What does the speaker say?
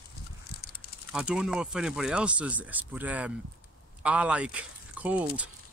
I don't know if anybody else does this, but I like cold.